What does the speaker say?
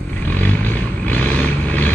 (no speech)